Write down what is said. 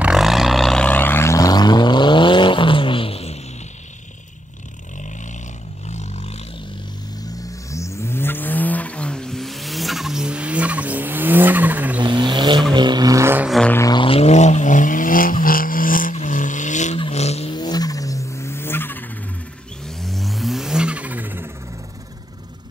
(no speech)